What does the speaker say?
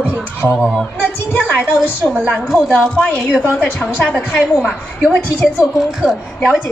品。好好好。那今天来到的是我们兰蔻的花颜悦方在长沙的开幕嘛，有没有提前做功课了解？